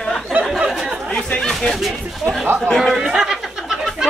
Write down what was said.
Are you saying you can't read? Uh-oh.